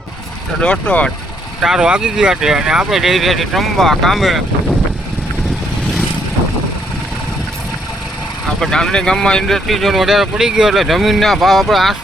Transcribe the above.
તો દોસ્તો, 4 વાગી ગયા છે અને આપણે જઈ રહ્યા છીએ ત્રંબા કામે. આપણે ધાંધણી ગામમાં ઇન્ડસ્ટ્રી ઝોન વધારે પડી ગયો એટલે જમીનના ભાવ આપણે.